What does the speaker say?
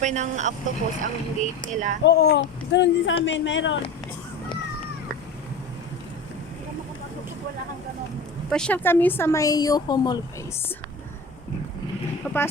Ng octopus ang gate nila. Oo, ganun din sa amin, meron. Hindi ka makapasok pag wala kang ganun. Pasyal kami sa may Yoho Mall, guys. Papasok.